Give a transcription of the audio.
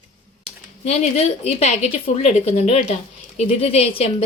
ഞാനിത് ഈ packet full എടുക്കുന്നുണ്ട് കേട്ടോ. ഇതിൽ.